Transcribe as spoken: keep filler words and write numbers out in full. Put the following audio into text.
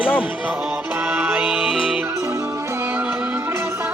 ล่ม ต่อไป